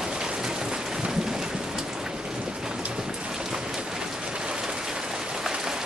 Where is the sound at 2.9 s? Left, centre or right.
Centre.